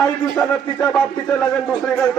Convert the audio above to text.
काही दिवसानं तिच्या बाप तिचं लग्न दुसरीकडे.